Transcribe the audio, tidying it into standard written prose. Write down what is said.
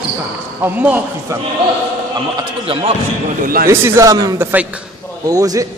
you, fam. I'll mark you, fam. I told you I marked you. You want to do a line? This is the fake. What was it?